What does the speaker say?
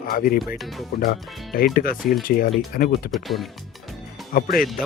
ఆవిరి బయటకు పోకుండా టైట్గా సీల్ చేయాలి అని గుర్తుపెట్టుకోండి. అప్పుడే దమ్.